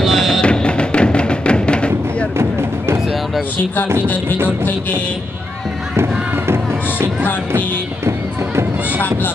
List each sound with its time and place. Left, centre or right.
0.0 s music: centre
0.4 s music: centre
5.9 s music: right